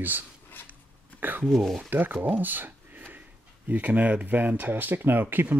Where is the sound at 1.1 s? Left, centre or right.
Right.